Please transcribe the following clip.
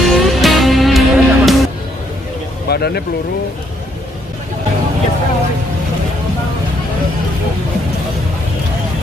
Badannya peluru.